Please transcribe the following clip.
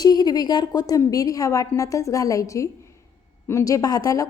हिरवीगार कोथिंबीर ह्या वाटणातच घालायची, म्हणजे भाताला.